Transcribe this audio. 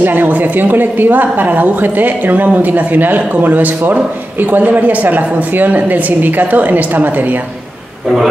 La negociación colectiva para la UGT en una multinacional como lo es Ford y cuál debería ser la función del sindicato en esta materia? Bueno,